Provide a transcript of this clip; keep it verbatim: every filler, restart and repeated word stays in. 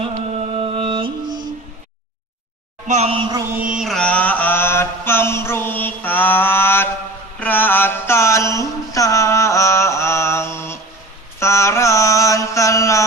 ง บำรุงราษฎร์บำรุงศาสตร์ราชตันสร้าง สารานสลา